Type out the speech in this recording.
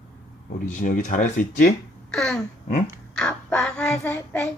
우리 준혁이 잘할 수 있지? 응. 응? 아빠 살살 빼.